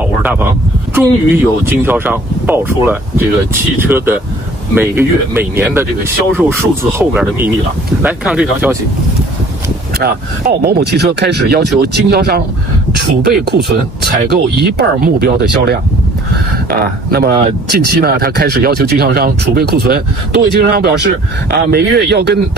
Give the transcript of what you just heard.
我是大鹏。终于有经销商爆出了这个汽车的每个月、每年的这个销售数字后面的秘密了。来看看这条消息啊，某某汽车开始要求经销商储备库存，采购一半目标的销量。啊，那么近期呢，他开始要求经销商储备库存。多位经销商表示，啊，每个月要跟。